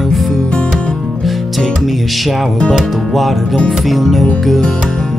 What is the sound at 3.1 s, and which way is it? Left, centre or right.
Music, centre.